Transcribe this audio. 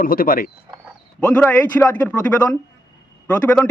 হতে পারে। বন্ধুরা, এই ছিল আজকের প্রতিবেদন। প্রতিবেদনটি।